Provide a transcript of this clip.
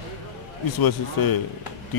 इस वजह से।